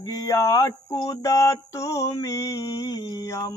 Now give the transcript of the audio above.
গিয়া কুদা তুমি।